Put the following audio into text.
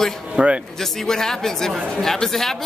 Right. Just see what happens. If it happens, it happens.